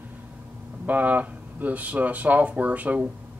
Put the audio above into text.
by this software. So